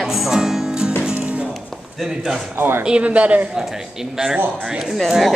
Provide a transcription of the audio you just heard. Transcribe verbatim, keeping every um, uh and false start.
Then it doesn't. All right. Even better. Okay, even better? All right. Even better.